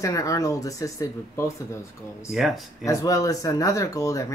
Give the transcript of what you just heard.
Alexander-Arnold assisted with both of those goals. Yes. Yeah. As well as another goal that